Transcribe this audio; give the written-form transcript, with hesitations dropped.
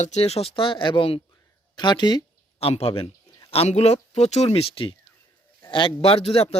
চেয়ে সস্তা এবং খাঁটি আম পাবেন। আমগুলো প্রচুর মিষ্টি। একবার যদি আপনারা